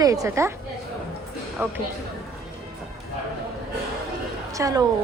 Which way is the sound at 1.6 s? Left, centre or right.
Centre.